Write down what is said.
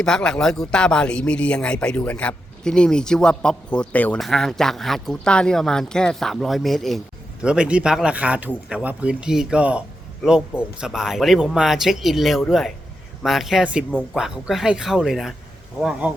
ที่พักหลักร้อยกูต้าบาหลีมีดียังไงไปดูกันครับ ที่นี่มีชื่อว่าป๊อปโฮเทลนะห่างจากหาดกูต้านี่ประมาณแค่ 300 เมตรเอง ถือว่าเป็นที่พักราคาถูกแต่ว่าพื้นที่ก็โล่งโปร่งสบาย วันนี้ผมมาเช็คอินเร็วด้วย มาแค่ 10 โมงกว่าเขาก็ให้เข้าเลยนะ เพราะว่าห้อง